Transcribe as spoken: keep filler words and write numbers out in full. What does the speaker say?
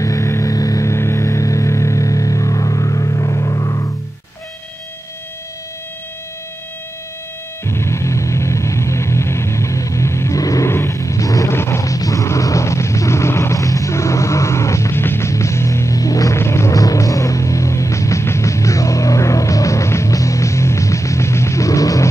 (no speech)